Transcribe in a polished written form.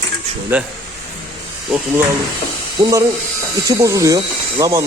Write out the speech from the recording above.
Şöyle. Otumuzu aldık. Bunların içi bozuluyor. Zaman.